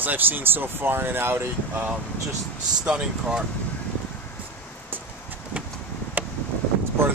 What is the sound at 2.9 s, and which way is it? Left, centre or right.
Speech, centre.